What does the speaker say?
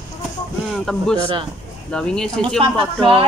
Tembus. Lah wingi siji padha.